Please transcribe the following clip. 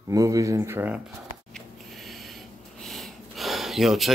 Movies and crap. Yo, check.